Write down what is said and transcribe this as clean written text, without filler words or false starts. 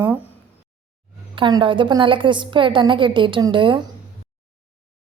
കണ്ടോ, ഇതിപ്പോൾ നല്ല ക്രിസ്പി ആയിട്ട് തന്നെ കിട്ടിയിട്ടുണ്ട്.